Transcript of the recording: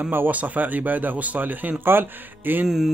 لما وصف عباده الصالحين قال: إن